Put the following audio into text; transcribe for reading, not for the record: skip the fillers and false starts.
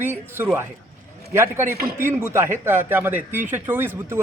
सुरू आहे. या ठिकाणी एकूण तीन बूथ आहेत. त्यामध्ये 324 बूथ.